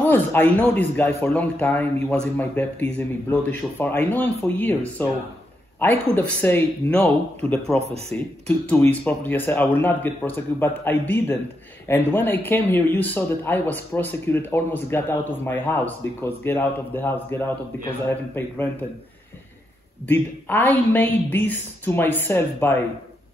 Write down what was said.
I know this guy for a long time. He was in my baptism. He blew the shofar. I know him for years. So I could have said no to the prophecy, to his prophecy. I said, I will not get prosecuted, but I didn't. And when I came here, you saw that I was prosecuted, almost got out of my house because get out of the house, get out of, because I haven't paid rent. And did I make this to myself by